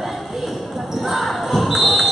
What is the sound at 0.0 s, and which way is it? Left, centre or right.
Basketball bounce, centre.